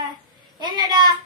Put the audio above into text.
என்னடா.